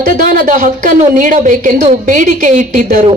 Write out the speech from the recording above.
ಮತದಾನದ ಹಕ್ಕನ್ನು ನೀಡಬೇಕೆಂದು ಬೇಡಿಕೆ ಇಟ್ಟಿದ್ದರು.